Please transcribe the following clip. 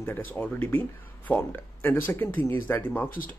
That has already been formed. And the second thing is that the Marxist